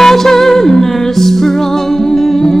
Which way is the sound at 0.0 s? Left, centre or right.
Centre.